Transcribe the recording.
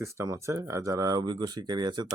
System আছে। আর যারা অভিজ্ঞ শিকারী আছে।